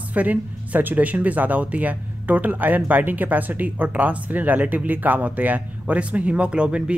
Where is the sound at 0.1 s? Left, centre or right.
Right.